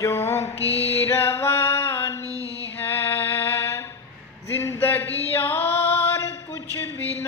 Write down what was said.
की रवानी है, ज़िंदगी और कुछ भी।